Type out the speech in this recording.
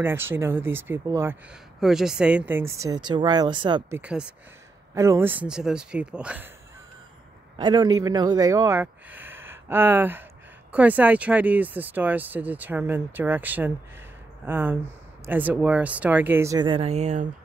Actually know who these people are who are just saying things to rile us up, because I don't listen to those people. I don't even know who they are. Of course, I try to use the stars to determine direction, as it were, a stargazer that I am.